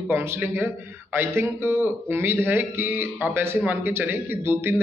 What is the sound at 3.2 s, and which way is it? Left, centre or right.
A man's voice, right.